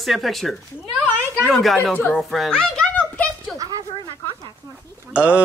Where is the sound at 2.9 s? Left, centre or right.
Centre.